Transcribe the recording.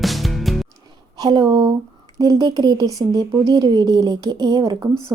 Hello, ദിൽദി ക്രിയേറ്റേഴ്സിന്റെ പുതിയൊരു വീഡിയോയിലേക്ക് ഏവർക്കും.